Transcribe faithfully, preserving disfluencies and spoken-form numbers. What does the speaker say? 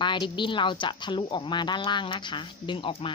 ลายริบบิ้นเราจะทะลุออกมาด้านล่างนะคะ ดึงออกมา